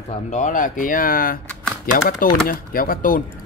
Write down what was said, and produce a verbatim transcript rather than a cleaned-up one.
Phẩm đó là cái uh, kéo cắt tôn nhá, kéo cắt tôn.